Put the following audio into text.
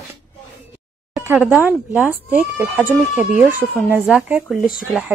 كردان بلاستيك بالحجم الكبير، شوفوا النزاكة كلش شكله حلو.